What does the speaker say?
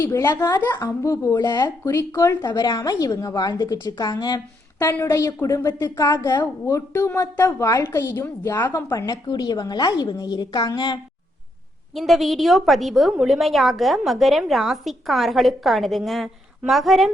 விலகாத அம்பு போல குறிக்கோள் தவறாம இவங்க வாழ்ந்துகிட்டு இருக்காங்க. தன்னுடைய குடும்பத்துக்காக ஒட்டுமொத்த வாழ்க்கையையும் தியாகம் பண்ணக்கூடியவங்களா இவங்க இருக்காங்க. இந்த வீடியோ பதிவு முழுமையாக மகரம் ராசிக்காரர்களுக்கானதுங்க. மகரம்.